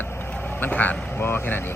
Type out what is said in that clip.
มันขาดบ่แค่นั้นเอง